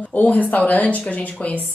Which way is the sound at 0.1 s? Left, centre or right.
Left.